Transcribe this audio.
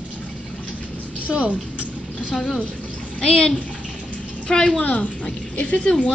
So that's how it goes. And probably want to, like, if it's in one.